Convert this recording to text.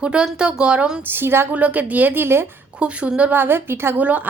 ফুটন্ত গরম শিরাগুলোকে দিয়ে দিলে খুব সুন্দরভাবে পিঠাগুলো।